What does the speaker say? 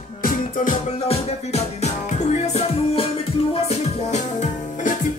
Thing turn up loud, everybody now. Brace and hold me close, me girl. And you tip.